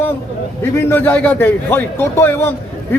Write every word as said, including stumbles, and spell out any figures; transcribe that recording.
বিভিন্ন জায়গাতে, সরি, টোটো এবং।